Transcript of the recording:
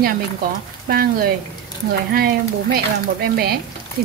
Nhà mình có 3 người, hai bố mẹ và một em bé. Thì